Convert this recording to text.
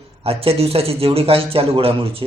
आजच्या दिवसाचे जेवढे काही चालू घडामोडीचे.